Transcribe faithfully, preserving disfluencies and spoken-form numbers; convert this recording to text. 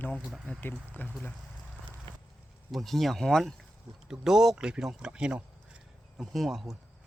น้องคุณอะเต็มกันคุณละ บนเหี่ยฮ้อน โดกๆเลยพี่น้องคุณอะเห็นเนาะ น้ำหัวคุณ